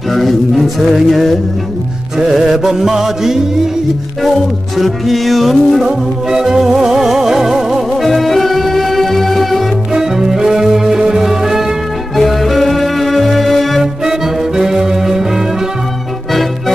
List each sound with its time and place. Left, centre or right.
0.1 s a sound: centre
2.1 s music: centre
4.7 s a sound: centre
5.9 s music: centre
8.0 s music: centre
9.9 s music: centre
12.2 s music: centre
14.0 s music: centre